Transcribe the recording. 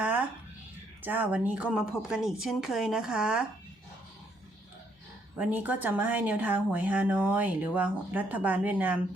จ้าวันนี้ก็มาพบกันอีกเช่นเคยนะคะ วันนี้ก็จะมาให้แนวทางหวยฮานอย หรือว่ารัฐบาลเวียดนาม